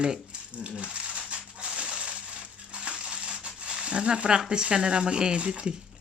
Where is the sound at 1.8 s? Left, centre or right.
Right.